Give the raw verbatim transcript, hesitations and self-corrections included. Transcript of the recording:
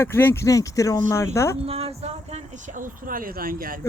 Renk renktir onlar da. Bunlar zaten şey, Avustralya'dan gelmiş.